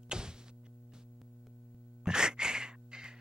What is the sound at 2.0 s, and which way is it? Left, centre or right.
Gasp, centre.